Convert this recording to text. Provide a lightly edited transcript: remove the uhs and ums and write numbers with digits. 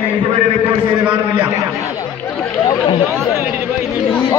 ഇതുവരെ റിപ്പോർട്ട് ചെയ്ത് കാണുന്നില്ല.